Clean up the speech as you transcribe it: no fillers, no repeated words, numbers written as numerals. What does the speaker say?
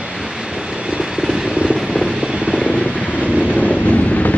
(no speech)